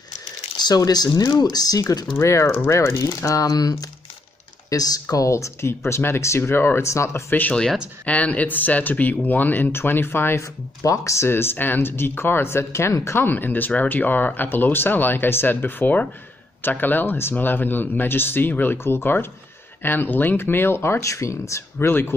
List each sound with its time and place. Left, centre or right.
0.7 s speech: left
2.1 s speech: left
3.1 s speech: left
5.1 s speech: left
7.2 s speech: left
10.8 s speech: left
11.2 s speech: left
13.2 s speech: left
21.7 s speech: left